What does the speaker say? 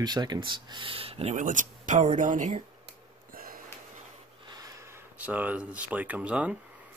2 seconds. Anyway, let's power it on here. So as the display comes on,